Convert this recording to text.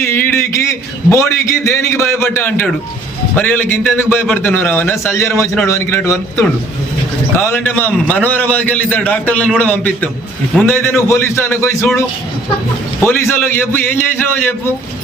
ఈడీకి, బోడీకి దేనికి భయపడ్డా అంటాడు. మరి వీళ్ళకి ఇంతెందుకు భయపడుతున్నారు? అవన్నా సల్జరం వచ్చినాడు వణికినట్టు వణుకుతుండు. కావాలంటే మా మనోహరాబాద్కి వెళ్ళి ఇద్దరు డాక్టర్లను కూడా పంపిస్తాం. ముందైతే నువ్వు పోలీస్ స్టేషన్కి పోయి చూడు, పోలీసు వాళ్ళకి చెప్పు ఏం చేసినావో చెప్పు.